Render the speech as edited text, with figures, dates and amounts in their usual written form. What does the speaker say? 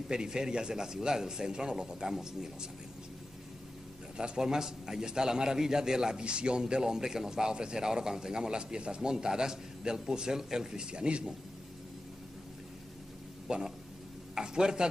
Periferias de la ciudad, el centro no lo tocamos ni lo sabemos. De todas formas, ahí está la maravilla de la visión del hombre que nos va a ofrecer ahora cuando tengamos las piezas montadas del puzzle el cristianismo. Bueno, a fuerza